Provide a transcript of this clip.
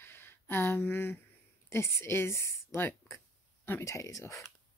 This is like, let me take these off.